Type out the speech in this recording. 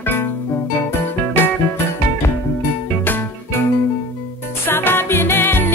Sababi.